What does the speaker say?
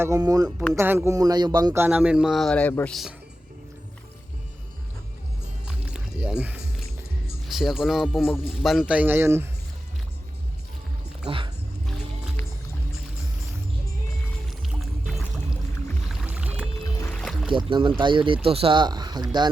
Puntahan ko muna yung bangka namin, mga drivers. Ayan. Kasi ako naman po magbantay ngayon. Akyat naman tayo dito sa hagdan.